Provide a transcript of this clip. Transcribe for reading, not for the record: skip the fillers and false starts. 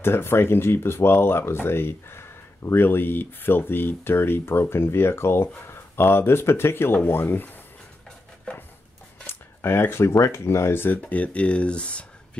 Frankenjeep as well. That was a really filthy, dirty, broken vehicle. This particular one, I actually recognize it. It is, if you